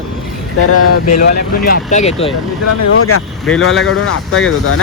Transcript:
तर बेलवाल्याकडून ह्यो हप्ता घेतोय. तर मित्रांनो, हो का, बेलवाल्याकडून हप्ता घेत होता ना.